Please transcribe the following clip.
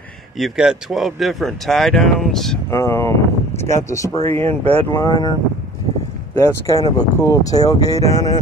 You've got 12 different tie downs. It's got the spray-in bed liner. That's kind of a cool tailgate on it.